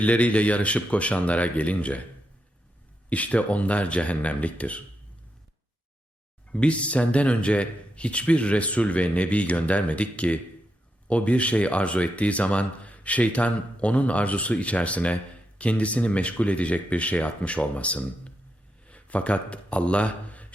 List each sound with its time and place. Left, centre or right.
0.0 s speech: left
3.1 s speech: left
6.5 s speech: left